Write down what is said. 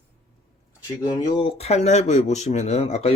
지금 요 칼 나이프에 보시면은 아까.